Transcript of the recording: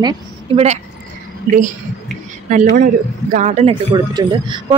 ഇവിടെ ദേ നല്ലോണം ഒരു ഗാർഡനൊക്കെ കൊടുത്തിട്ടുണ്ട്.